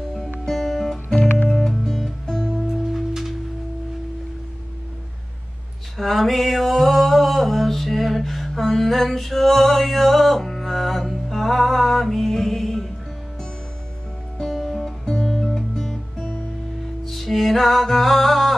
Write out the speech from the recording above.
잠이 오질 않는 조용한 밤이 지나가.